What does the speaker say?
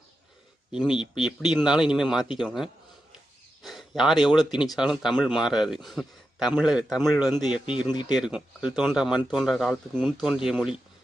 இனிமேல் இப்போ எப்படி இருந்தாலும் இனிமேல் மாற்றிக்கோங்க. யார் எவ்வளோ திணிச்சாலும் தமிழ் மாறாது. தமிழ் வந்து எப்பயும் இருந்துக்கிட்டே இருக்கும். கல் தோன்றா மண் தோன்றா காலத்துக்கு முன் தோன்றிய மொழி.